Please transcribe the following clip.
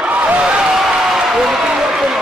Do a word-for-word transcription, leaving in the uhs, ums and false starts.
Omukulu wa.